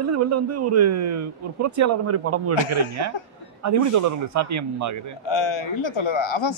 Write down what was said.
வெளில வந்து ஒரு புரட்சியாளர் மாதிரி படமும் எடுக்கிறீங்க, அது எப்படி தோழர் உங்களுக்கு சாத்தியமாகுது? இல்ல தோழர், அதான்.